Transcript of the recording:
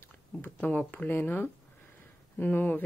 Бутнала полена, но.